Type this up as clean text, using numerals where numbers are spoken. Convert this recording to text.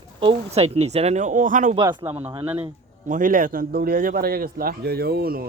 ও side নিচে না নি, ওখানে উবা আছলা মনে হয় না নি? মহিলা একজন দৌড়িয়া যে পারাইয়া গেছলা। জি, জি, ও।